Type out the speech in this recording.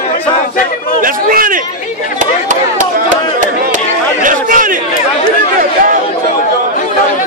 Let's run it. Let's run it.